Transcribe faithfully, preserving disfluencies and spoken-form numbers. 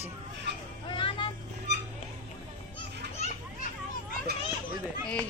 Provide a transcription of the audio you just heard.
এই।